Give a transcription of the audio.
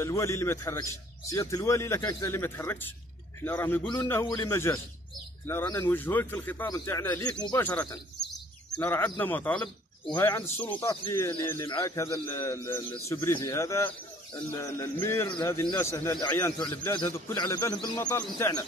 الوالي اللي ما يتحركش، سيادة الوالي لا كان اللي ما يتحركش، إحنا راهم يقولوا لنا هو اللي ما جاش، إحنا رانا نوجهوا لك في الخطاب نتاعنا ليك مباشرة. إحنا راه عندنا مطالب وهاي عند السلطات اللي معاك، هذا ال sous-préfet، هذا ال maire، هذه الناس هنا الأعيان تاع البلاد، هذو كل على بالهم بالمطالب نتاعنا.